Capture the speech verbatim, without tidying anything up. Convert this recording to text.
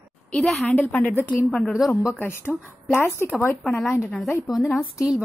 இதை ஹேண்டில் பண்ணுறது, க்ளீன் பண்ணுறது ரொம்ப கஷ்டம். பிளாஸ்டிக் அவாய்ட் பண்ணலாம்ன்றனால தான் இப்போ வந்து நான் ஸ்டீல்.